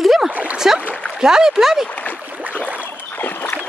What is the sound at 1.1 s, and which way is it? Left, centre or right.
Speech, centre.